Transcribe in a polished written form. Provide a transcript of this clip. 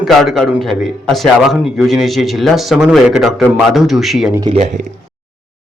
Card काढून घ्यावे, असे आवाहन योजनेचे जिल्हा समन्वयक डॉक्टर माधव जोशी यांनी केले आहे.